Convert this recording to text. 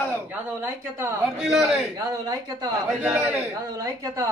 యాదవుల ఐక్యత, యాదవుల ఐక్యత, యాదవుల ఐక్యత.